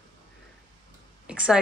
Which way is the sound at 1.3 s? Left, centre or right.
Centre.